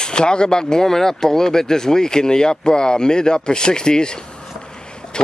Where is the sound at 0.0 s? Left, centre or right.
Left.